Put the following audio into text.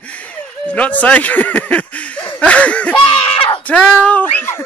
He's not saying. Towel!